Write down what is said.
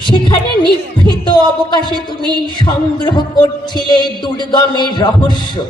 সেখানে নিভৃত অবকাশে তুমি সংগ্রহ করছিলে দুর্গমের রহস্য।